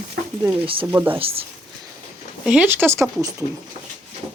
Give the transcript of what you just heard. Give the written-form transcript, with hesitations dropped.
Дивися, бо дасть. Гичка з капустою.